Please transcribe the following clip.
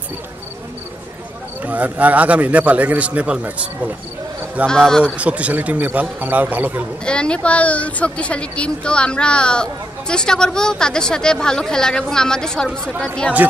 আগামী Nepal against Nepal match বলো যে আমরা আরো শক্তিশালী টিম নেপাল, আমরা আরো ভালো খেলবো। নেপাল শক্তিশালী টিম, তো আমরা চেষ্টা করব তাদের সাথে ভালো খেলার এবং আমাদের সর্বোচ্চটা দিয়ে।